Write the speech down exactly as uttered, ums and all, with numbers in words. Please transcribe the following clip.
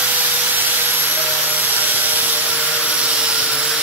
(no speech)